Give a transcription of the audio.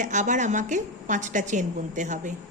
আবার আমাকে 5টা চেন বুনতে হবে।